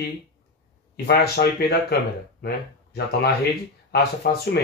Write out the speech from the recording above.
E vai achar o IP da câmera, né? Já está na rede, acha facilmente.